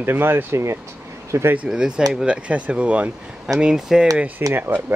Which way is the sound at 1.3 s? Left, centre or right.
Right.